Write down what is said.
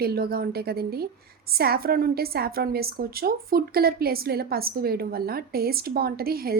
ఎల్లోగా ఉంటాయి కదండి. సాఫ్రాన్ ఉంటే సాఫ్రాన్ వేసుకోవచ్చు. ఫుడ్ కలర్ ప్లేస్లో ఇలా పసుపు వేయడం వల్ల టేస్ట్ బాగుంటుంది, హెల్త్.